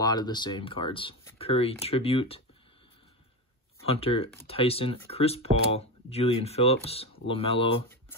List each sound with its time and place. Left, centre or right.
0.0 s speech: centre
3.8 s speech: centre